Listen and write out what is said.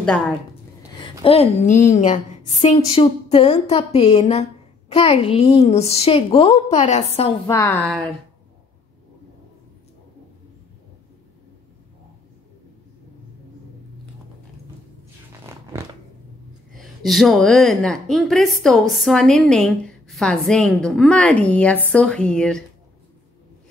Ajudar. Aninha sentiu tanta pena, Carlinhos chegou para salvar. Joana emprestou sua neném, fazendo Maria sorrir.